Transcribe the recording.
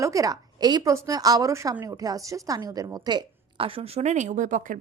চালকেরা? এই প্রশ্ন আবারও সামনে উঠে আসছে স্থানীয়দের মধ্যে। আসুন শুনে নেই উভয় পক্ষের।